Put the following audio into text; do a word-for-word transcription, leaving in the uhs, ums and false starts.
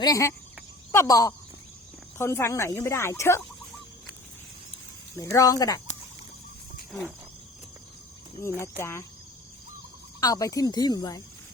เนี่ยฮะ ป้าบอก ทนฟังหน่อยก็ไม่ได้เชอะ ไม่ร้องก็ได้ นี่ นี่นะจ๊ะ เอาไปทิ่มทิ่มไว้